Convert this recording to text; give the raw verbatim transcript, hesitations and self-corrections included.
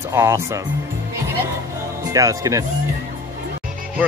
It's awesome. Can I get in? Yeah, let's get in. We're